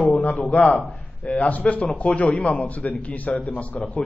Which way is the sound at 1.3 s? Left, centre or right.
Left.